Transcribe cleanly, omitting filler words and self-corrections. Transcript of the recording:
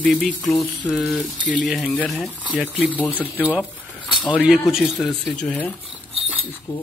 Baby clothes के लिए hanger है या क्लिप बोल सकते हो आप। और ये कुछ इस तरह से जो है इसको।